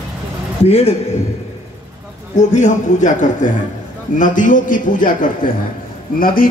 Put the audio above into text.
पेड़ को भी हम पूजा करते हैं, नदियों की पूजा करते हैं। नदी।